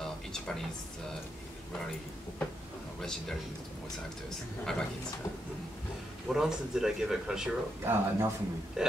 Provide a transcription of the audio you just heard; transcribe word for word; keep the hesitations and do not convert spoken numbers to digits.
Uh, in Japanese, uh, really uh, legendary voice actors. I like it. What answer did I give at Crunchyroll? Uh, Naofumi. Yeah.